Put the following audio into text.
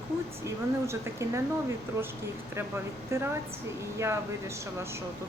І вони вже такі не нові, трошки їх треба відтирати. І я вирішила, що тут.